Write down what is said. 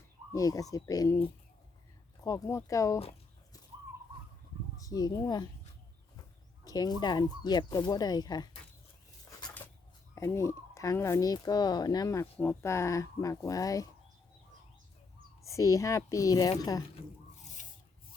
นี่ก็สิเป็น คอกงัวเก่า ขี้งัว แข็งด่านเหยียบก็บ่ได้ค่ะ อันนี้ถังเหล่านี้ก็น้ำหมักหัวปลาหมักไว้ 4-5 ปีแล้วค่ะ